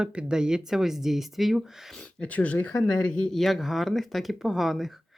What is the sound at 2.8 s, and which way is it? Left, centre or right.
Speech, left.